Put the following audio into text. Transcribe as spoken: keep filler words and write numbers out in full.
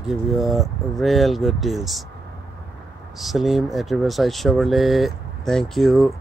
Give you a real good deals. Salim at Riverside Chevrolet. Thank you.